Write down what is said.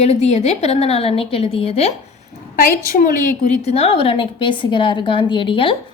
எழுதியது, பிறந்த நாள் அன்னைக்கு எழுதியது. பயிற்சி மொழியை குறித்து தான் அவர் அன்னைக்கு பேசுகிறார் காந்தியடிகள்.